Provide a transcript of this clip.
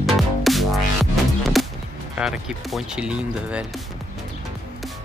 Cara, que ponte linda, velho.